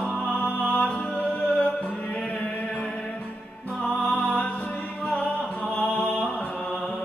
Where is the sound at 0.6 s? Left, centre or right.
Left.